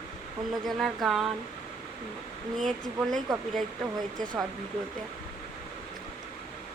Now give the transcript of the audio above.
অন্যজনের গান নিয়েছি বলেই কপিরাইটটা হয়েছে শর্ট ভিডিওতে।